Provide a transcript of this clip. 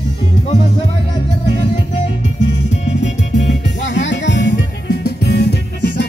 ¿Cómo se baila Tierra Caliente? Oaxaca.